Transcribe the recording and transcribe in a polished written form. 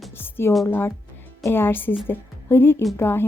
istiyorlar. Eğer siz de Halil İbrahim